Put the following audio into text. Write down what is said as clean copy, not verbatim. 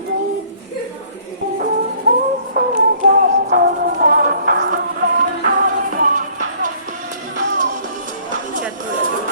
Четверо.